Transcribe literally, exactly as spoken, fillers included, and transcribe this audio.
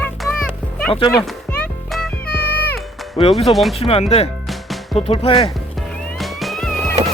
꽉 잡아. 왜 여기서 멈추면 안 돼. 더 돌파해.